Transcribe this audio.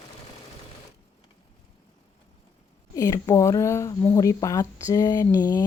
এরপর মোহরি 5 নিয়ে।